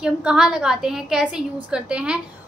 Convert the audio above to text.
कि हम कहाँ लगाते हैं, कैसे यूज़ करते हैं।